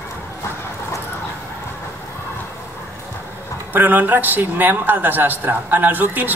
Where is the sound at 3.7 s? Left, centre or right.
Right.